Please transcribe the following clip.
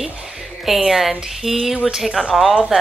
And he would take on all